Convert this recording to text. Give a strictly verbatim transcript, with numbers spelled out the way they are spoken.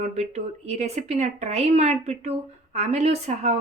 ನೋಡಿಬಿಟ್ಟು ಈ ರೆಸಿಪಿನ ಟ್ರೈ ಮಾಡಿಬಿಟ್ಟು ಆಮೇಲೂ ಸಹ.